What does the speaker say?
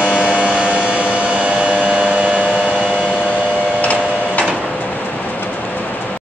(no speech)